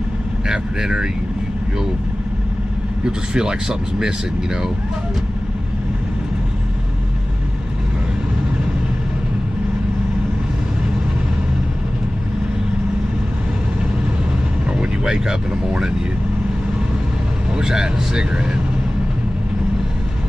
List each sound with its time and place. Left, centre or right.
0.5 s speech: centre
3.1 s speech: centre
14.8 s vehicle: centre
17.6 s speech: centre